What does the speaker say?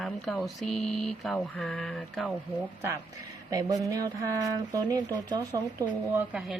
94 95 96 จ้ะ ไปเบิ่งแนวทางตัวเน้นตัวเจาะสองตัวก็ให้